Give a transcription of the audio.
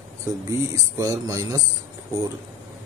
So b square minus 4.